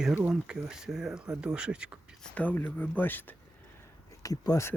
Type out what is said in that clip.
Гронки, ось я ладошечку підставлю, ви бачите, які паси.